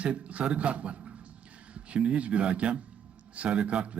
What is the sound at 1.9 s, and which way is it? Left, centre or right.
A man's voice, right.